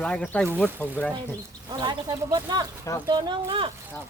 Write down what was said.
หลายก็ใส่บ่หมดผมก็ได้ เอาหลายก็ใส่บ่เบิดเนาะ ครับ ตัวนึงเนาะ ครับ